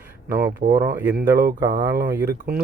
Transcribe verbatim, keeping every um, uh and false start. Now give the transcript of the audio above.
நம்ம போகிறோம். எந்த அளவுக்கு ஆழம் இருக்குன்னு.